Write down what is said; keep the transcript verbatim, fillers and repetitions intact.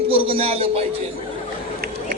पोरग नाही आलं पाहिजे.